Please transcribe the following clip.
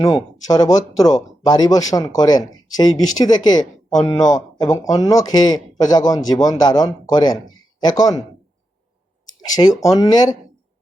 সর্বত্র বারিবর্ষণ করেন। সেই বৃষ্টি থেকে অন্ন এবং অন্ন খেয়ে প্রজাগণ জীবন ধারণ করেন। এখন সেই অন্নের।